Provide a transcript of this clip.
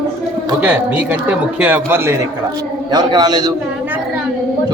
Okay, మీకంటే ముఖ్యం ఎవ్వరు లేరు ఇక్కడ. ఎవరికి రాలేదు?